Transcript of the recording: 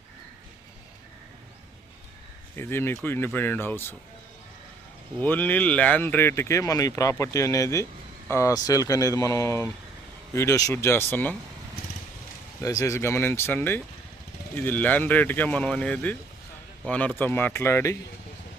ఇది మీకు independent house. Only land రేటుకే మనం ఈ ప్రాపర్టీ అనేది సేల్కి అనేది మనం వీడియో షూట్ చేస్తున్నాం. దయచేసి గమనించండి, ఇది ల్యాండ్ రేటుకే మనం అనేది ఓనర్తో మాట్లాడి.